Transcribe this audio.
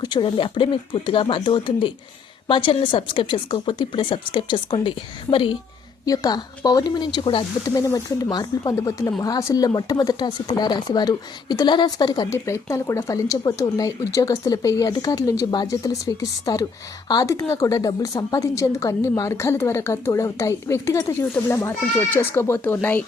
చూడండి, అప్పుడే మీకు పూర్తిగా అర్థమవుతుంది. మా ఛానల్ సబ్స్క్రైబ్ చేసుకోకపోతే ఇప్పుడే సబ్స్క్రైబ్ చేసుకోండి. మరి ఈ యొక్క పౌర్ణమి నుంచి కూడా అద్భుతమైనటువంటి మార్పులు పొందబోతున్న మహాశుల్లో మొట్టమొదటి రాశి తులారాశి వారు. ఈ తులారాశి వారికి అన్ని ప్రయత్నాలు కూడా ఫలించబోతూ ఉన్నాయి. ఉద్యోగస్తులపై అధికారుల నుంచి బాధ్యతలు స్వీకరిస్తారు. ఆర్థికంగా కూడా డబ్బులు సంపాదించేందుకు అన్ని మార్గాల ద్వారా తోడవుతాయి. వ్యక్తిగత జీవితంలో మార్పులు చోటు చేసుకోబోతూ ఉన్నాయి.